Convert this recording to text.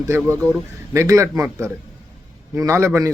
ಅಂತ ಹೇಳುವಾಗ ಅವರು ನೆಗ್ಲೆಕ್ಟ್ ಮಾಡ್ತಾರೆ. ನೀವು ನಾಳೆ ಬನ್ನಿ.